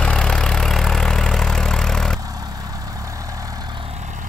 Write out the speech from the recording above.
(no speech)